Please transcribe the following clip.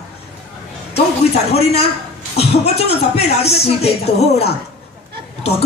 讲几层予恁啊？我总共18楼，你欲随便就好啦。大哥。